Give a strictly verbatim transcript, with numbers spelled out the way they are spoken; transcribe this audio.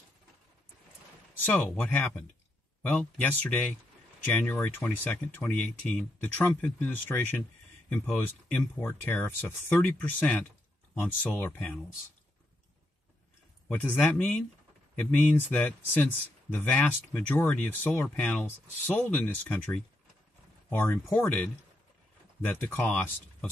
So, what happened? Well, yesterday, January twenty-second, twenty eighteen, the Trump administration imposed import tariffs of thirty percent on solar panels. What does that mean? It means that since the vast majority of solar panels sold in this country are imported, that the cost of